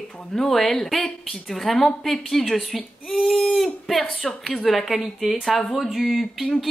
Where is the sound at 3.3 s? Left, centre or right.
Centre.